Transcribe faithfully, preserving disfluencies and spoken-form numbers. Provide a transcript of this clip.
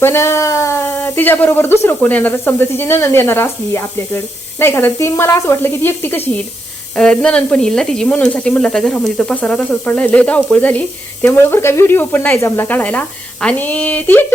पण अं, तिच्याबरोबर दुसरं कोण येणार, समजा तिची नणंद येणार असली आपल्याकडं नाही का, तर ती मला असं वाटलं की ती एकटी कशी येईल, अं, नणंद पण येईल ना तिची, म्हणून साठी म्हणलं आता घरामध्ये तर पसारा तसाच पडलाय, लय धावपळ झाली, त्यामुळे बरं का व्हिडिओ पण नाही जमला काढायला. आणि ती एकटी.